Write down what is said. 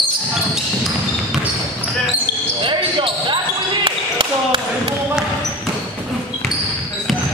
There you go. That's what we need. Let's go.